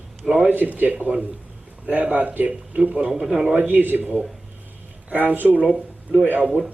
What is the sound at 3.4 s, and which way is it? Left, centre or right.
Speech, right.